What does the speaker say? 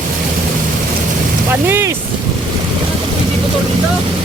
Panis! Pwede motor dito.